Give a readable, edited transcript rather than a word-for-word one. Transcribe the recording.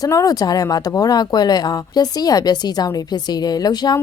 ကျွန်တော်တို့ကြားထဲမှာသဘောထားကွဲလွဲအောင်ပျက်စီးရာပျက်စီးကြောင်းတွေဖြစ်စေတဲ့လှုပ်ရှား